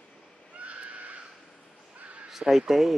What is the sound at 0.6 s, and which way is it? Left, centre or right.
Neigh, right.